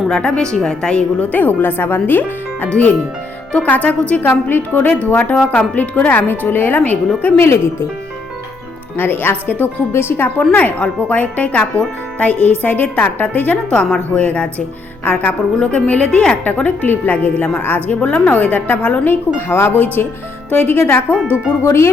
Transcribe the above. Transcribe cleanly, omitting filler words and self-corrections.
নোংরাটা বেশি হয়, তাই এগুলোতে হোগলা সাবান দিয়ে ধুয়ে নিই। তো কাচাকুচি কমপ্লিট করে ধোয়া টোয়া কমপ্লিট করে আমি চলে এলাম এগুলোকে মেলে দিতে। আর আজকে তো খুব বেশি কাপড় নয়, অল্প কয়েকটাই কাপড়, তাই এই সাইডের তারটাতেই জানো তো আমার হয়ে গেছে। আর কাপড়গুলোকে মেলে দিয়ে একটা করে ক্লিপ লাগিয়ে দিলাম। আর আজকে বললাম না ওয়েদারটা ভালো নেই, খুব হাওয়া বইছে। তো এদিকে দেখো দুপুর গড়িয়ে।